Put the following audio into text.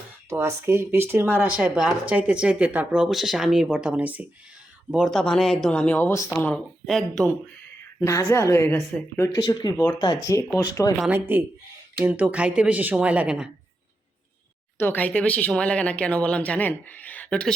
তো আজকে বৃষ্টির মার আশায় বার চাইতে চাইতে তারপর অবশেষে আমি এই ভর্তা বানাইছি। ভর্তা বানায় একদম আমি অবস্থা আমার একদম নাজেহাল হয়ে গেছে। লটকে শুটকির ভর্তা যে কষ্ট হয় বানাইতে, কিন্তু খাইতে বেশি সময় লাগে না। তো খাইতে বেশি সময় লাগে না কেন বললাম জানেন? লটকে।